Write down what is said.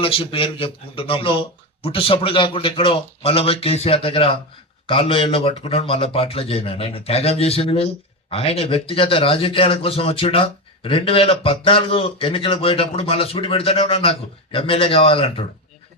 లక్ష్యం పేరు చెప్పుకుంటున్నాం. గుట్టు సప్పుడు కాకుండా ఎక్కడో మళ్ళీ పోయి కేసీఆర్ దగ్గర కాళ్ళు ఏళ్ళు పట్టుకున్నాడు, మళ్ళీ పార్టీలో చేయనాడు. ఆయన త్యాగం చేసింది లేదు. ఆయన వ్యక్తిగత రాజకీయాల కోసం వచ్చిండా. 2014 ఎన్నికలు పోయేటప్పుడు మళ్ళీ సూటి పెడతానే ఉన్నాడు, నాకు ఎమ్మెల్యే కావాలంటాడు.